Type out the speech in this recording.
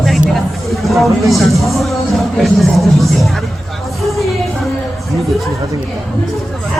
자, 우리 25년 함께 하셔서 어떠셨어요? 사실 저는 분위기 진짜 잘생겼다.